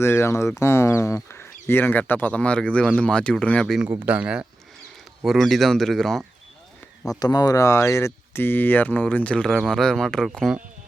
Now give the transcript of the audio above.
ஆனதுக்கும் ஈரம் கரெக்டாக பதமாக இருக்குது, வந்து மாற்றி விட்ருங்க அப்படின்னு கூப்பிட்டாங்க. ஒரு வண்டி தான் வந்துருக்குறோம். மொத்தமாக ஒரு 1200 சில்லற மரம் மாட்டம் இருக்கும்.